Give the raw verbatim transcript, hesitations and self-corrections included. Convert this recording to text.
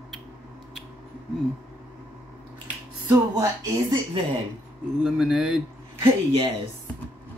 Mm. So what is it then? Lemonade. Yes.